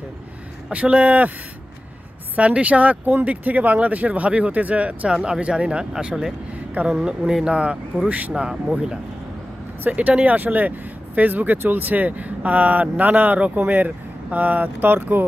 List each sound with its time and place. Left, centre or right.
0.7 s speech: right
2.3 s speech: right
9.8 s speech: right